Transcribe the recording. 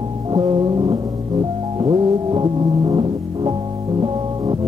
Come with me.